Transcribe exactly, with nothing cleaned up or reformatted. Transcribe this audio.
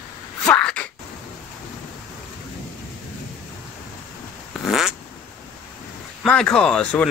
Fuck! My cars were.